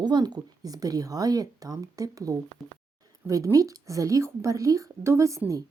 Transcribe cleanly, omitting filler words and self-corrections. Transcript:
Хованку і зберігає там тепло. Ведмідь заліг у барліг до весни.